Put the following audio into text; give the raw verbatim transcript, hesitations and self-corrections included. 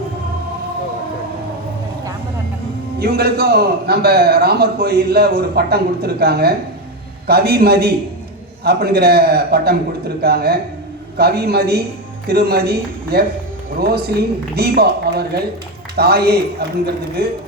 இவங்களுக்கும் நம்ம ராமர் கோயிலில் ஒரு பட்டம் கொடுத்துருக்காங்க. கவிமதி அப்படிங்கிற பட்டம் கொடுத்துருக்காங்க. கவிமதி திருமதி எஃப் ரோஸ்லின் தீபா அவர்கள் தாயே அப்படிங்கிறதுக்கு.